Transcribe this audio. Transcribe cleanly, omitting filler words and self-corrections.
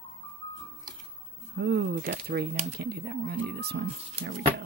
Ooh, we got three. No, we can't do that. We're going to do this one. There we go.